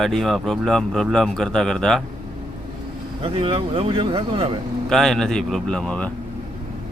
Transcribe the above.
ગાડીમાં problem problem કરતા કરતા. નથી, એવું જેવું થતું ને હવે. કાંઈ નથી પ્રોબ્લેમ હવે.